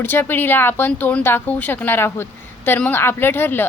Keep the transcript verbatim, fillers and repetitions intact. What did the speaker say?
पुढच्या पिढीला आपण तोंड दाखवू शकणार आहोत. तर मग आपलं ठरलं.